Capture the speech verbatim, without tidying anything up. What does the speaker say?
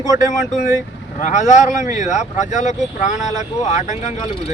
Court ఏమంటుంది? రహదారుల మీద ప్రజలకు ప్రాణాలకు ఆటంకం కలుగుతుంది.